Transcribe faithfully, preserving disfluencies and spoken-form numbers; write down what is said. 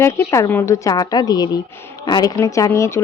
রাখি, তার মধ্যে চাটা দিয়ে দিই। আর এখানে চা নিয়ে চলে।